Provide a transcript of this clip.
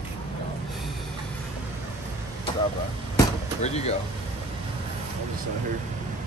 Stop by. Where'd you go? I'm just out here.